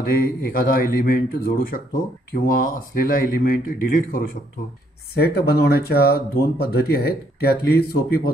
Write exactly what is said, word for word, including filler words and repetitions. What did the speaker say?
एखादा एलिमेंट जोडू शकतो किंवा असलेला एलिमेंट डिलीट करू शकतो. सेट बनवण्याच्या दोन पद्धती आहेत. त्यातली सोपी.